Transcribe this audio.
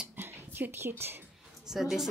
Cute, cute. So this